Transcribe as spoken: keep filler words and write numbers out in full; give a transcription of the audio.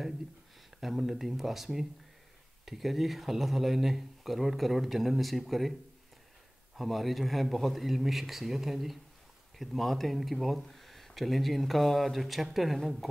जी अहमद नदीम कासमी। ठीक है जी, अल्लाह ताला इन्हें करोड़ करोड़ जन्नत नसीब करे। हमारे जो हैं बहुत इल्मी शख्सियत हैं जी, खिदमात हैं इनकी बहुत। चलें जी, इनका जो चैप्टर है ना।